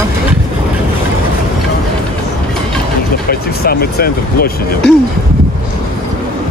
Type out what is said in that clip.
Нужно пойти в самый центр площади.